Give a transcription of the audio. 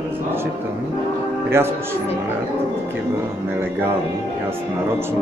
Разрешителни, рязко ще намалят такива нелегални. Аз нарочно.